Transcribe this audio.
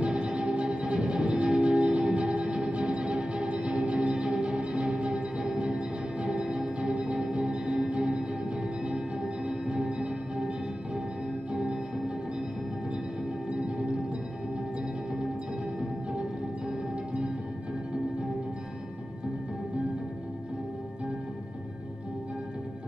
(no speech)